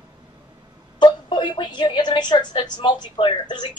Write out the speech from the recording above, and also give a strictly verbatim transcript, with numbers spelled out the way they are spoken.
But, but wait, you have to make sure it's, it's multiplayer. There's a